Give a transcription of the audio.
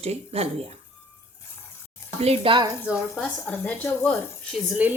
घालूया. आपली डाळ जवळपास अर्ध्याच्या वर शिजलेली.